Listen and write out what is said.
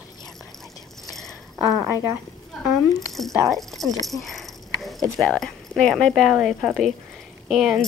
Yeah, I got ballet. I'm joking. It's ballet. I got my ballet puppy, and